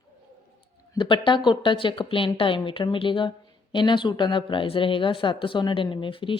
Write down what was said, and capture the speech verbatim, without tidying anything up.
دوپٹہ quota check plain ڈھائی میٹر ملے گا۔ ایہناں سوٹاں دا پرائس رہے گا ست سو نڑنویں، فری۔